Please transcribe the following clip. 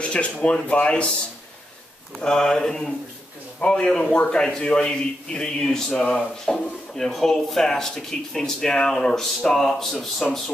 Just one vise. In all the other work I do, I either use holdfast to keep things down or stops of some sort.